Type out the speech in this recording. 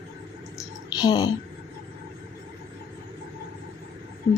হ্যাঁ।